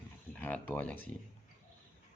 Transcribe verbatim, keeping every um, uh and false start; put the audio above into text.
เป็นห้าตัวจังซี่